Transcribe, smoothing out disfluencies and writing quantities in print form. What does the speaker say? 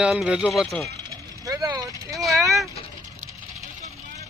भेजो पाछा। भेजो, यूं है।